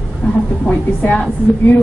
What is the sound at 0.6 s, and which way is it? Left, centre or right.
A woman's voice, left.